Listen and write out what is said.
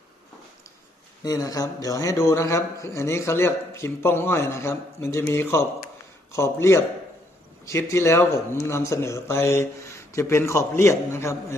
นี่นะครับ เดี๋ยวให้ดูนะครับ อันนี้เขาเรียกพิมพ์ป้องอ้อยนะครับ มันจะมีขอบเรียบ คลิปที่แล้วผมนำเสนอไปจะเป็นขอบเรียบนะครับ